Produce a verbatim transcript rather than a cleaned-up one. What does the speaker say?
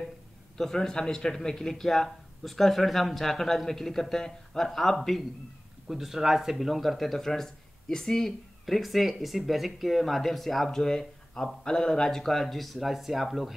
तो फ्रेंड्स हमने स्टेट में क्लिक किया, उसका फ्रेंड्स हम झारखंड राज्य में क्लिक करते हैं। और आप भी कोई दूसरे राज्य से बिलोंग करते हैं तो फ्रेंड्स इसी ट्रिक से, इसी बेसिक के माध्यम से आप जो है आप अलग अलग राज्य का, जिस राज्य से आप लोग।